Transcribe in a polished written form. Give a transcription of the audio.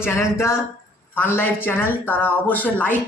চ্যানেলটা fun life channel, তারা অবশ্যই লাইক।